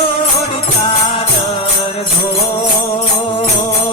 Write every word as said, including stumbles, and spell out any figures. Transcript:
ચાદર ધો.